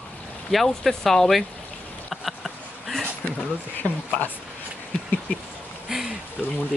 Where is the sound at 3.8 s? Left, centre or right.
Left.